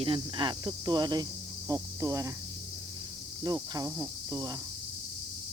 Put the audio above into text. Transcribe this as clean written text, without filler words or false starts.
นั่นอาบทุกตัวเลยหกตัวนะ ลูกเขาหกตัว